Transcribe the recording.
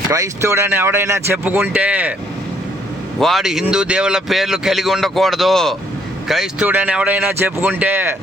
క్రైస్తవుడని ఎవడైనా చెప్పుకుంటే వాడు హిందూ దేవుళ్ళ పేర్లు కలిగి ఉండకూడదు. క్రైస్తవుడని ఎవడైనా చెప్పుకుంటే.